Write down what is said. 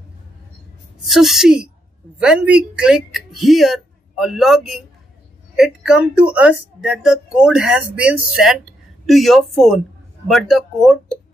So see, when we click here or login, it come to us that the code has been sent to your phone, but the code